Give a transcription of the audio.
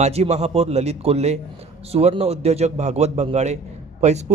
माजी महापौर ललित कोल्हे, सुवर्ण उद्योजक भागवत भंगाळे, फैजपूर.